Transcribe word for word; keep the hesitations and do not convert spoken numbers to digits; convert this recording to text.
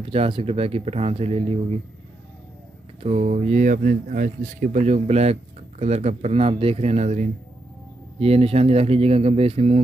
पचास एक रुपये की पठान से ले ली होगी। तो ये अपने इसके ऊपर जो ब्लैक कलर का परना आप देख रहे हैं नाज़रीन, ये निशानी रख लीजिएगा कि इसने मुँह।